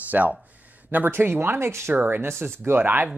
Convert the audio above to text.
Sell. Number two, you want to make sure, and this is good, I've